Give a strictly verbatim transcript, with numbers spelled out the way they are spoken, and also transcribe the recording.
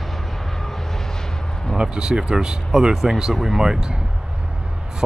We'll have to see if there's other things that we might